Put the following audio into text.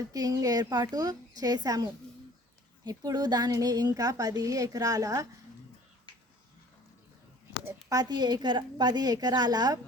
Parking ఏర్పాటు చేశాము. ఇప్పుడు దానిని ఇంకా 10 ఎకరాల.